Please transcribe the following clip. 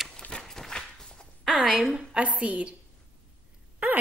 I'm a seed.